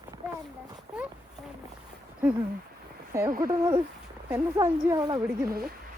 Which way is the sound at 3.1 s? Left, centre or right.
Centre.